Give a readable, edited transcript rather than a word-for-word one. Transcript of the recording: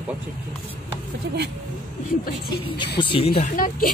Kuv xim li ntag.